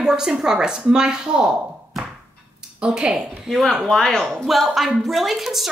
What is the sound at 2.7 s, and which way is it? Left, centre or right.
Speech, centre.